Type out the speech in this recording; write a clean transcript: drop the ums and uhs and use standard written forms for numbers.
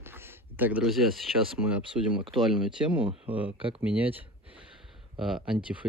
Итак, друзья, сейчас мы обсудим актуальную тему, как менять антифриз.